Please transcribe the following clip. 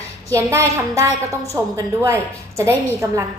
เขียนได้ทำได้ก็ต้องชมกันด้วย จะได้มีกำลัง